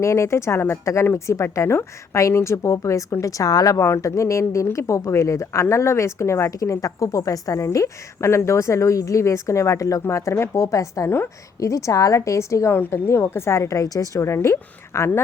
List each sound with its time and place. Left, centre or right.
0.0 s a woman's voice: left
3.8 s a woman's voice: left
14.3 s a woman's voice: left